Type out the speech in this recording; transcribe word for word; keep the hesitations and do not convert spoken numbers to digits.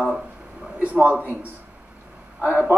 small things. Uh, apart